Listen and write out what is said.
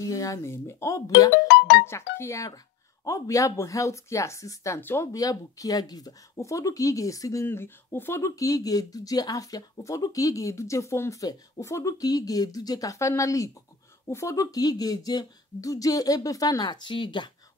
Ihe ya na-eme, ọ bụ ya bụcha carer, ọ bụ ya bụ health care assistant, ọ bụ ya bụ caregiver. Ụfọdụ ka ị ga-esiri nri, ụfọdụ ka ị ga-eduje afịa, ụfọdụ ka ị ga-eduje funfair, ụfọdụ ka ị ga-eduje ka fanala ikuku, ụfọdụ ka ị ga-eje duje ebe fa na-achọ ịga.